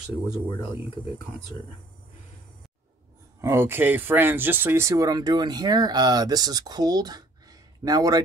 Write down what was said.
It was a Weird Al Yankovic concert. Okay, friends, just so you see what I'm doing here, this is cooled. Now what I